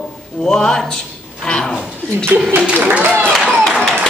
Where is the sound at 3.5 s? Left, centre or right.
Centre.